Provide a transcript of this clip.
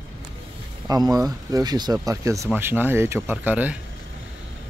Am reușit să parchez mașina, e aici o parcare.